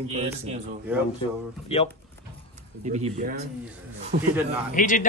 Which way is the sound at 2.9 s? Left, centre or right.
Right.